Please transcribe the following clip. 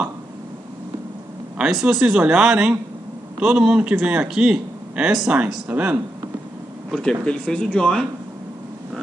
Aí, se vocês olharem, todo mundo que vem aqui é Science, tá vendo? Por quê? Porque ele fez o join.